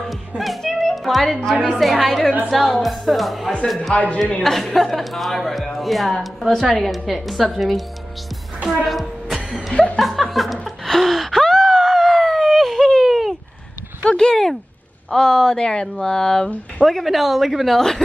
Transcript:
Hi, Jimmy. Why did Jimmy say hi to himself? I said hi, Jimmy, and I said hi right now. Yeah. Let's try it again. Okay. What's up, Jimmy? Hi! Go get him. Oh, they're in love. Look at Vanilla, look at Vanilla.